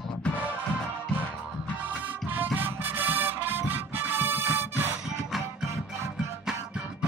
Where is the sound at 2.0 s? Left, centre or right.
Right.